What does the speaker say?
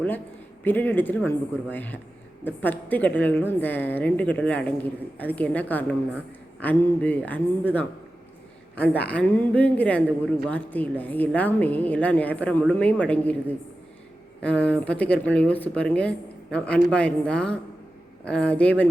போல் பிறரிடத்திலும் அன்பு கூறுவாயாக. இந்த 10 கட்டளைகளும் இந்த 2 கட்டளை அடங்கிடுது. அதுக்கு என்ன காரணம்னா அன்பு, அன்பு தான். அந்த அன்புங்கிற அந்த ஒரு வார்த்தையில் எல்லாமே, எல்லா நியாயப்பிரமாணம் முழுமையும் அடங்கிடுது. 10 கற்பனை யோசித்து பாருங்கள். நாம் அன்பாக இருந்தால் தேவன்.